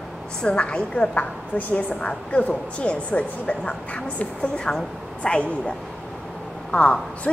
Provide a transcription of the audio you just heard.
是哪一个党，这些什么各种建设，基本上他们是非常在意的啊，所以。